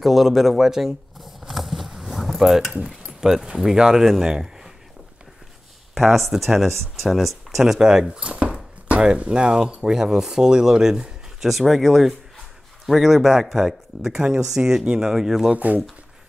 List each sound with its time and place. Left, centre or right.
0.0 s a sound: centre
3.5 s speech: centre
5.9 s speech: centre
15.5 s speech: right